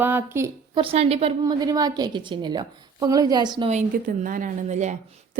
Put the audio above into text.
ബാക്കി കുറച്ച് അണ്ടിപ്പരിപ്പ് മുന്തിരി ബാക്കിയാക്കി വെച്ചിരുന്നല്ലോ. അപ്പോൾ നിങ്ങൾ വിചാരിച്ചിട്ടുണ്ടോ എനിക്ക് തിന്നാനാണെന്നല്ലേ.